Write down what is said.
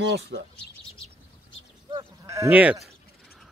90. Нет.